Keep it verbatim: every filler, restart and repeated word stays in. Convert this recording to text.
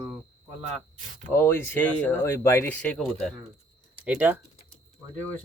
কলা। ও ওই সেই ওই বাইরের সেই কবুতর। হুম। এটা ওইটাই ওই।